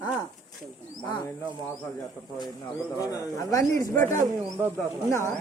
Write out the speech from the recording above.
మనం ఎన్నో మోసాలు చేస్తుంటాం, ఎన్నో అబద్ధాలు చేస్తుంటాం. అవన్నీ ఇడిచిపెట్టాలి. ఇవన్నీ ఉండొద్దు అసలు. విన్నా?